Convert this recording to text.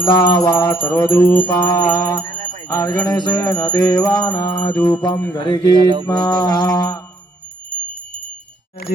वा सर्वधूपा अर्गणेशेन देवाना धूपं घरिगीत्मा.